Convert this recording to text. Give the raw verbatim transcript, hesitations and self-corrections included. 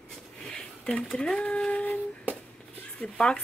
Dun, dun, dun. The box.